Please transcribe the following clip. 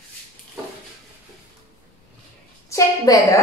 Check whether